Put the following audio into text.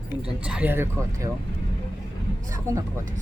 운전 잘해야 될 것 같아요. 사고 날 것 같아요.